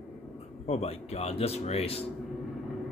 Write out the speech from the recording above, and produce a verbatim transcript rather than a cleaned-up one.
Oh my god, this race.